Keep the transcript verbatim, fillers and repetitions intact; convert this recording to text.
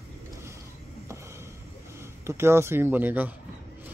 तो क्या सीन बनेगा।